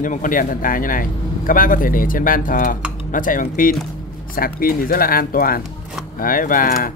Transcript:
Như một con đèn thần tài như này, các bác có thể để trên ban thờ, nó chạy bằng pin, sạc pin thì rất là an toàn. Đấy, và.